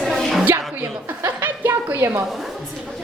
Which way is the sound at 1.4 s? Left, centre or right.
Right.